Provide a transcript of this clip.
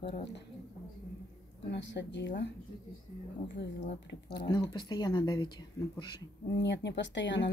Препарат насадила, вывела препарат. Но вы постоянно давите на поршень? Нет, не постоянно.